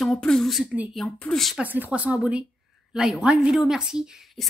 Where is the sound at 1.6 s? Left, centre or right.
Right.